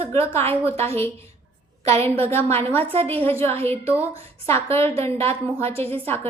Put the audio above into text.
सगळं काय होत आहे? कारण बघा, मानवाचा देह जो आहे तो साखळदंडात, मोहाचे जे साखळ.